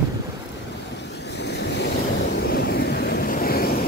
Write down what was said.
(no speech)